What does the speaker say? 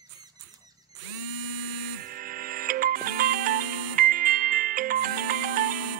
(no speech)